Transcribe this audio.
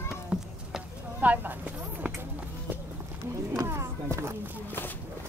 5 months. Thank you.